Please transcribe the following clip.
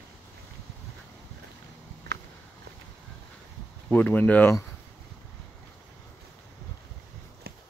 Wood window.